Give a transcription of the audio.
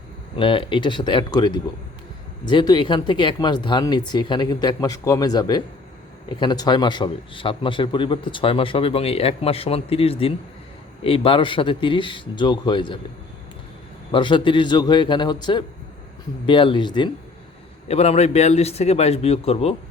এইটার সাথে অ্যাড করে দিব। যেহেতু এখান থেকে এক মাস ধার নিচ্ছি, এখানে কিন্তু এক মাস কমে যাবে, এখানে 6 মাস হবে, 7 মাসের পরিবর্তে 6 মাস হবে এবং এই এক মাস সমান 30 দিন, এই 12-র সাথে 30 যোগ হয়ে যাবে। 12-র সাথে 30 যোগ হয়ে এখানে হচ্ছে 42 দিন। এবার আমরা এই 42 থেকে 22 বিয়োগ করব।